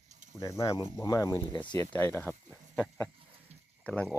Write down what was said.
ผู้ใดมามื้อบ่มามื้อนี้ก็เสียใจแล้วครับ กำลังอ